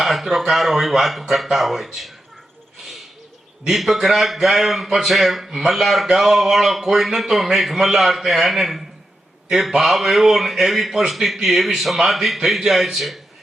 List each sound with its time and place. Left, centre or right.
0.0 s speech: centre
3.7 s speech: centre